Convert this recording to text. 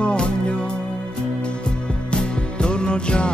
Voglio, torno già.